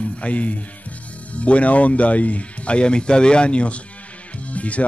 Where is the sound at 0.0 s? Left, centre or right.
Left.